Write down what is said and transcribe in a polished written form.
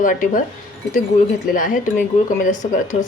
वाटीभर इथे गूळ घेतलेला आहे. तुम्ही गूळ कमी जास्त थोडंसं.